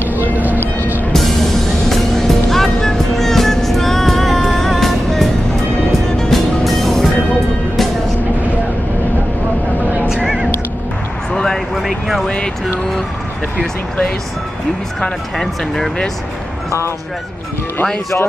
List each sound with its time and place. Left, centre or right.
0.3 s music: right
1.1 s music: centre
10.0 s music: centre
11.3 s a sound: centre
15.0 s speech: centre